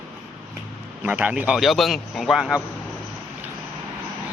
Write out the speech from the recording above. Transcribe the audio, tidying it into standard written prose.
มาฐานที่เอาเดี๋ยวเบิ้งกว้างๆครับ